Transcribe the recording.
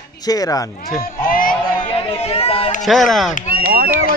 6 run. 6 run.